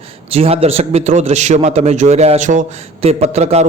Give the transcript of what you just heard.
જી હા દર્શક મિત્રો, દ્રશ્યોમાં તમે જોઈ રહ્યા છો તે પત્રકાર.